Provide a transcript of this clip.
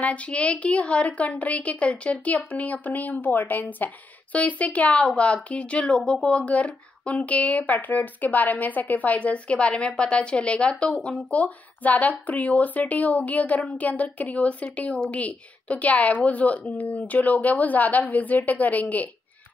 चाहिए कि हर कंट्री के कल्चर की अपनी अपनी इम्पोर्टेंस है। सो इससे क्या होगा कि जो लोगों को अगर उनके पैट्रियट्स के बारे में, सेक्रीफाइसेस के बारे में पता चलेगा तो उनको ज़्यादा क्यूरियोसिटी होगी। अगर उनके अंदर क्यूरियोसिटी होगी तो क्या है, वो जो लोग हैं वो ज़्यादा विजिट करेंगे।